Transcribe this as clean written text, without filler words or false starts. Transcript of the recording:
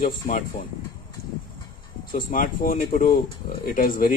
Of smart phone. So smart phone ఇప్పుడు it has very